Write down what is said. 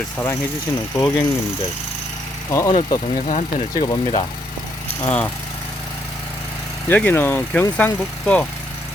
사랑해주시는 고객님들, 오늘 또 동영상 한 편을 찍어봅니다. 여기는 경상북도.